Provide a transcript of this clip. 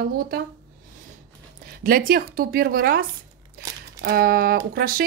Лота. Для тех, кто первый раз, украшения.